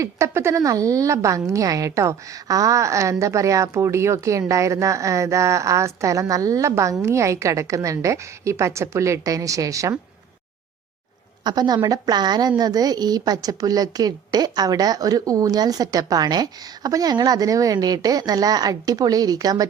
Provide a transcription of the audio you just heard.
ഇട്ടപ്പോൾ തന്നെ നല്ല ഭംഗിയായി കേട്ടോ. ആ എന്താ പറയുക, പൊടിയൊക്കെ ഉണ്ടായിരുന്ന ആ സ്ഥലം നല്ല ഭംഗിയായി കിടക്കുന്നുണ്ട് ഈ പച്ചപ്പുല്ല് ഇട്ടതിന് ശേഷം. അപ്പം നമ്മുടെ പ്ലാൻ എന്നത് ഈ പച്ചപ്പുല്ലൊക്കെ ഇട്ട് അവിടെ ഒരു ഊഞ്ഞാൽ സെറ്റപ്പാണേ. അപ്പം ഞങ്ങൾ അതിന് വേണ്ടിയിട്ട് നല്ല അടിപൊളി ഇരിക്കാൻ പറ്റിയ